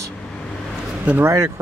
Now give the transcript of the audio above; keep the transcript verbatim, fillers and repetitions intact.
Then right across.